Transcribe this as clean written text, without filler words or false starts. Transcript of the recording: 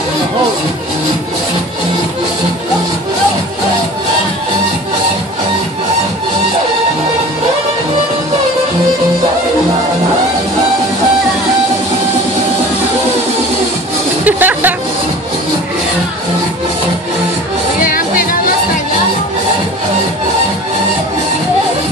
Oye, han pegado hasta allá.